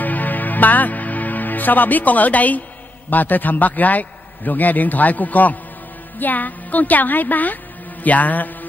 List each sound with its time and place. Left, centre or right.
0.0 s music: left
3.1 s a man's voice: left